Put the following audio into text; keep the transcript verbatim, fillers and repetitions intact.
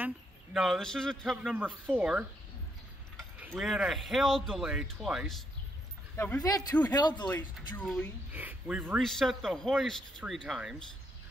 No, this is attempt number four. We had a hail delay twice. Yeah, we've had two hail delays, Julie. We've reset the hoist three times.